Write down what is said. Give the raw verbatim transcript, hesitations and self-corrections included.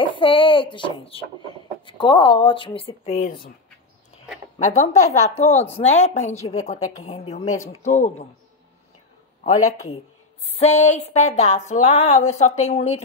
Perfeito, gente. Ficou ótimo esse peso. Mas vamos pesar todos, né? Pra gente ver quanto é que rendeu mesmo tudo. Olha aqui. Seis pedaços. Lá eu só tenho um litro.